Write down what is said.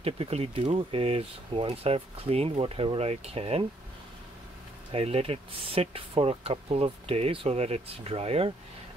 Typically do is, once I've cleaned whatever I can, I let it sit for a couple of days so that it's drier.